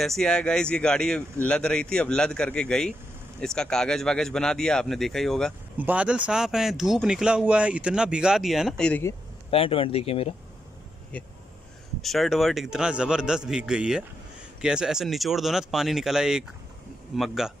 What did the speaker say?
ऐसी आया गाइस, ये गाड़ी लद रही थी, अब लद करके गई, इसका कागज़ वागज बना दिया, आपने देखा ही होगा। बादल साफ हैं, धूप निकला हुआ है, इतना भिगा दिया है ना, ये देखिए पैंट वैंट देखिए मेरा, ये शर्ट वर्ट इतना ज़बरदस्त भीग गई है कि ऐसे ऐसे निचोड़ दो ना तो पानी निकला एक मग्गा।